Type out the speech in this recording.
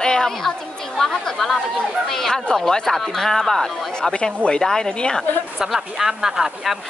แอม เอาจริง ๆ ว่าถ้าเกิดว่าเราไปกินบุฟเฟ่ต์ 1,235 บาท เอาไปแข่งหวยได้นะเนี่ยสำหรับพี่อ้ำนะคะ พี่อ้ำ